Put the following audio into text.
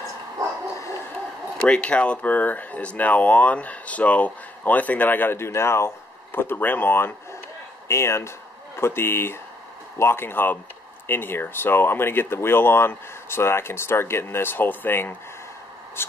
Brake caliper is now on, so the only thing that I got to do now, put the rim on and put the locking hub in here. So I'm going to get the wheel on so that I can start getting this whole thing.